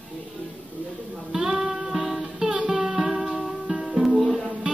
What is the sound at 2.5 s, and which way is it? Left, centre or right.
Music, right.